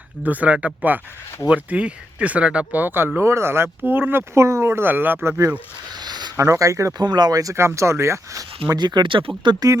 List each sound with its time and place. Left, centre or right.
0.2 s speech: centre
5.9 s a sound: right
6.3 s speech: right
7.0 s speech: right
7.5 s speech: right
8.7 s speech: right